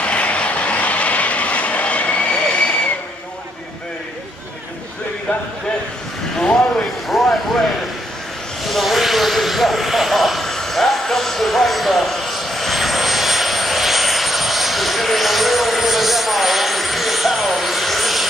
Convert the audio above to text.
Very noisy indeed. You can see that jet glowing bright red to the rear of this go-kart. Out comes the vapor. Just giving a little bit of a demo on the sheer power.